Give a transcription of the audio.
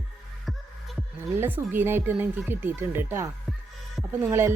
നല്ല സുഖീനായിട്ട് തന്നെ എനിക്ക് കിട്ടിയിട്ടുണ്ട് കേട്ടോ. അപ്പോൾ നിങ്ങളെല്ലാ.